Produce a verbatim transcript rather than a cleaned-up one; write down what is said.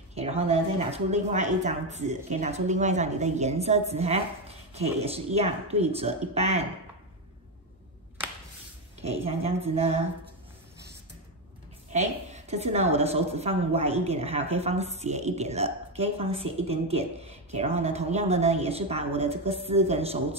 OK，然后呢，再拿出另外一张纸，可以拿出另外一张你的颜色纸哈，OK，也是一样，对折一半。OK，像这样子呢。OK，这次呢，我的手指放歪一点了，还有可以放斜一点了，OK，放斜一点点。OK，然后呢，同样的呢，也是把我的这个四根手指。